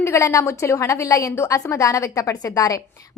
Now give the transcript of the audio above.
ಗುಂಡಿಗಳನ್ನು ಮುಚ್ಚಲು ಹಣವಿಲ್ಲ ಎಂದು ಅಸಮಾಧಾನ ವ್ಯಕ್ತಪಡಿಸಿದ್ದಾರೆ.